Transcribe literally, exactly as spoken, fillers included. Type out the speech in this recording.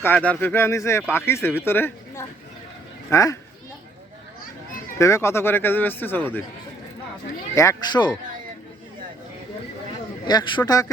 কায়দার পেঁপে আনিছে, পাকিছে ভিতরে? হ্যাঁ, পেঁপে কত করে কেজি বেচতেছ ওদের? একশো একশো টাকা।